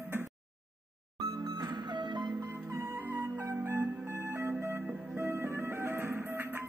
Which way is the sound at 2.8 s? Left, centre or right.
Right.